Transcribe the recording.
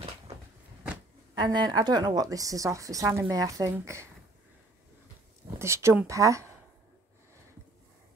And then I don't know what this is off. It's anime, I think. This jumper.